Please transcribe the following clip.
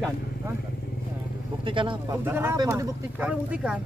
Buktikan apa? Buktikan apa yang mau dibuktikan? Apa yang buktikan?